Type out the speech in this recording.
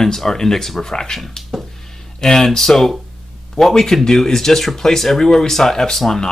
Our index of refraction. And so what we can do is just replace everywhere we saw epsilon.